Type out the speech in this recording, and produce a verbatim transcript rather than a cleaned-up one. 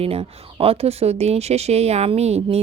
না। অথচ দিন শেষে এই আমি।